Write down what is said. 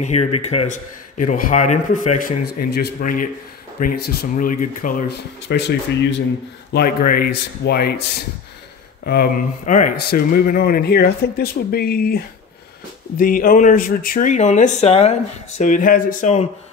Here because it'll hide imperfections and just bring it to some really good colors, especially if you're using light grays, whites. All right, so moving on in here, I think this would be the owner's retreat on this side. So it has its own